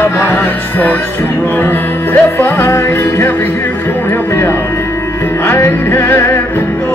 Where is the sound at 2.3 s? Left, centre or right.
Left.